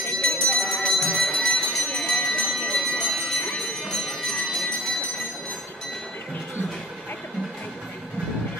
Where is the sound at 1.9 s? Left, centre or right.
Centre.